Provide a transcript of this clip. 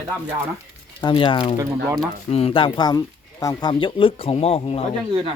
ด้ามยาวนะ ตามยาว เป็นความร้อนเนาะ ตามความยกลึกของหม้อของเรา แล้วอย่างอื่นอ่ะ